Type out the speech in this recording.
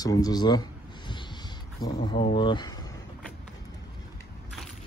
Cylinders there. I don't know how.